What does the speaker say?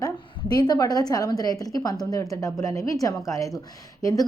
దీంతో పాటుగా చాలామంది రైతులకి 19వ విడత డబ్బులు అనేవి జమ కాలేదు. ఎందుకు?